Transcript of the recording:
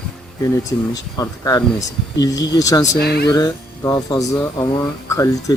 Yönetilmiş artık her neyse. İlgi geçen seneye göre daha fazla ama kaliteli.